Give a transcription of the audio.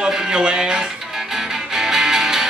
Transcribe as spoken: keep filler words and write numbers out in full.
Up in your ass.